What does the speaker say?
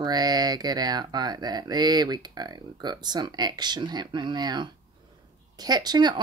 Drag it out like that. There we go. We've got some action happening now. Catching it